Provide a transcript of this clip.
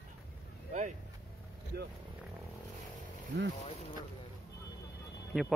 ये।